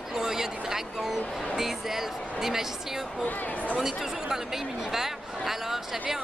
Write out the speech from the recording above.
Où il y a des dragons, des elfes, des magiciens. On est toujours dans le même univers. Alors, j'avais